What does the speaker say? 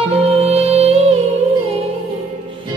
(no speech)